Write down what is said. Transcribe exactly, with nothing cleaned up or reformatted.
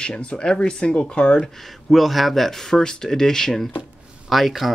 So every single card will have that first edition icon.